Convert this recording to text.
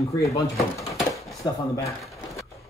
Create a bunch of them. Stuff on the back.